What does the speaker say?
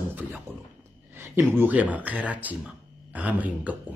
Mu firin ya kolon. I mixi yo xɛɛma xɛɛra tima, a xa mixi nga.